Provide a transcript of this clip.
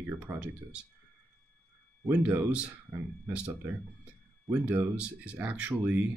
Your project is. Windows, I messed up there. Windows is actually